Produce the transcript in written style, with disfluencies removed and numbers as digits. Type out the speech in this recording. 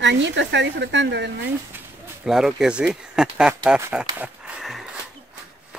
Añito está disfrutando del maíz. Claro que sí.